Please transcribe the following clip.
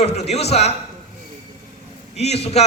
ದಿವಸ ಈ ಸುಖ.